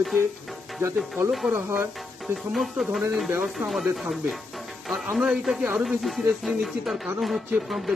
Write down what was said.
হয়েছে যাতে ফলো করা হয়, সে সমস্ত ধরনের ব্যবস্থা আমাদের থাকবে। আর আমরা এটাকে আরো বেশি সিরিয়াসলি নিচ্ছি, তার কারণ হচ্ছে ফ্রম the